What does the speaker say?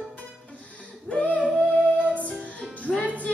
Breeze drifting.